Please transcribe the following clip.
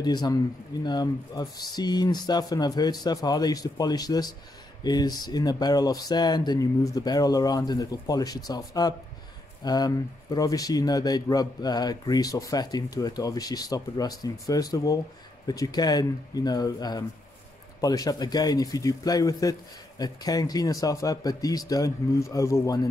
Is I've seen stuff and I've heard stuff. How they used to polish this is in a barrel of sand, and you move the barrel around and it will polish itself up. But obviously, they'd rub grease or fat into it to obviously stop it rusting first of all. But you can, polish up again. If you do play with it, it can clean itself up, but these don't move over one